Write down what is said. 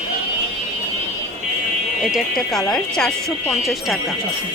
এটা একটা কালার, 450 টাকা।